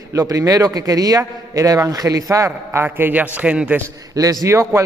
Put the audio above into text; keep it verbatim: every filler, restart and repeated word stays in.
Lo primero que quería era evangelizar a aquellas gentes. Les dio cualquier